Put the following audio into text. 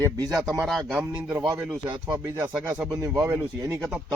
જે બીજા તમારા ગામની અંદર વાવેલું છે અથવા બીજા સગા સંબંધી વાવેલું છે એની કરતા.